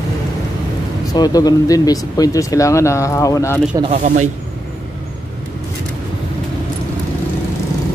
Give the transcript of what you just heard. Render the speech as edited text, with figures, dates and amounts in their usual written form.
So ito ganun din, basic pointers, kailangan nahahawa na ano siya, nakakamay.